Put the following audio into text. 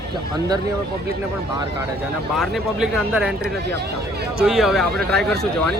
કે અંદરની હવે પબ્લિકને પણ બહાર કાઢે છે અને બહારની પબ્લિકને અંદર એન્ટ્રી નથી આપતા. જોઈએ હવે આપણે ટ્રાય કરશું જવાની.